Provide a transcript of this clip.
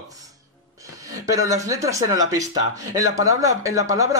Pero las letras eran la pista. En la palabra.